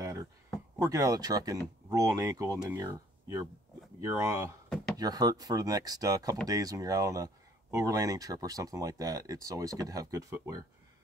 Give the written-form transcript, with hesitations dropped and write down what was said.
Or get out of the truck and roll an ankle, and then you're hurt for the next couple days when you're out on a overlanding trip or something like that. It's always good to have good footwear.